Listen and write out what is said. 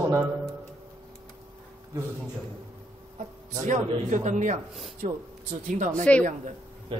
呢，又是听全部。啊，只要有一个灯亮，就只听到那个亮的。对。